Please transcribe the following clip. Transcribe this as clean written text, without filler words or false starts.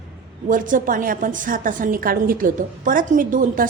वरचं पाणी आपण 6 तासांनी काढून घेतलं होतं. परत मी 2 तास.